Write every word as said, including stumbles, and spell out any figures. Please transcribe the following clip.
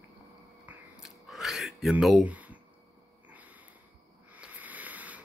You know.